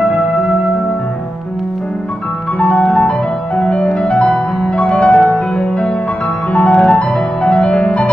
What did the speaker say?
(no speech)